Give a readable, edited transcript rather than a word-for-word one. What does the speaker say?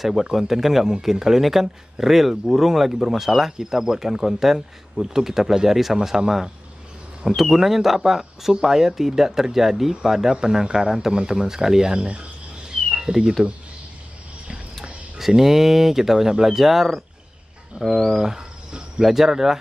Saya buat konten kan nggak mungkin. Kalau ini kan real, burung lagi bermasalah, kita buatkan konten untuk kita pelajari sama-sama. Untuk gunanya untuk apa? Supaya tidak terjadi pada penangkaran teman-teman sekalian. Jadi gitu. Di sini kita banyak belajar. Belajar adalah